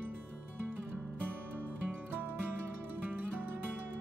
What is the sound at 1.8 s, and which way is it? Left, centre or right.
Music, right.